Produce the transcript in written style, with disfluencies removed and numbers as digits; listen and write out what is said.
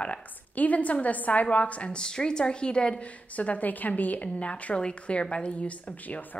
Even some of the sidewalks and streets are heated so that they can be naturally cleared by the use of geothermal.